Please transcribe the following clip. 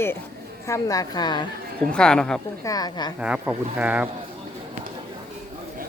ถ้ำนาคา คุ้มค่าเนาะครับ คุ้มค่าค่ะ ครับ ขอบคุณครับ